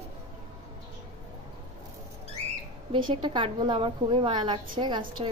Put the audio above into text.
বেশি একটা কাটবো না, আমার খুবই মায়া লাগছে গাছটার।